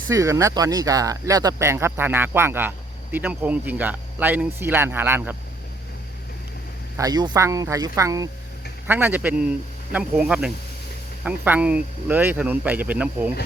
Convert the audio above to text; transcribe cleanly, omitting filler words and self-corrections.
ซื้อกันนะตอนนี้ก็แล้วแต่แปลงครับฐานะกว้างก็ติดน้ำโขงจริงก็ไร่หนึ่ง4 ล้าน5 ล้านครับ ถ้าอยู่ฟัง ทางนั้นจะเป็นน้ำโขงครับหนึ่ง ทั้งฟังเลยถนนไปจะเป็นน้ำโขง